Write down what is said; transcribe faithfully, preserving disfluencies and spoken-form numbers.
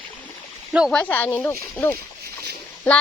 ลูกภาษานี่ลูกลูก